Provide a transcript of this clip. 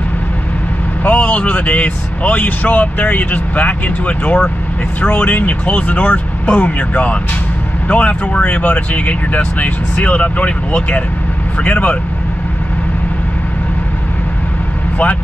Oh, those were the days. Oh, you show up there, you just back into a door, they throw it in, you close the doors, boom, you're gone. Don't have to worry about it till you get your destination. Seal it up, don't even look at it. Forget about it. Flat.